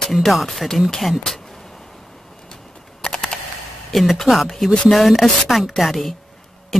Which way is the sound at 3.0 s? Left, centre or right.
Centre.